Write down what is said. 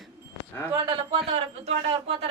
हा? तोंडाला पोतावर, तोंडावर पोतार.